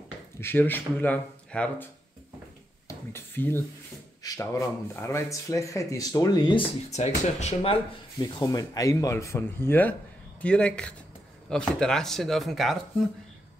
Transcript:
Geschirrspüler, Herd mit viel Stauraum und Arbeitsfläche. Das Tolle ist, ich zeige es euch schon mal, wir kommen einmal von hier direkt auf die Terrasse und auf den Garten.